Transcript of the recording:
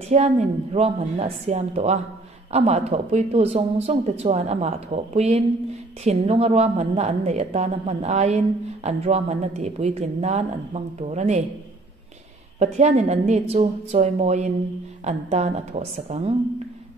Pathianin ruahmanna a siam tawh a, amah thawhpuitu zawng zawngte chuan amah thawhpuiin thinlunga ruahmanna an neih atana hman aiin an ruahmanna tihpuitlin nan an hmang tur a ni. Pathianin anni chu chawimawiin an tan a thawhsak ang.